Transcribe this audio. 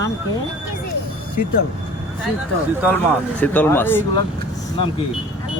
শীতল। শীতল মাছ। শীতল মাছ। এইগুলোর নাম কি?